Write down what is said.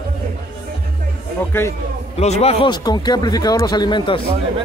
Ok. ¿Los bajos con qué amplificador los alimentas?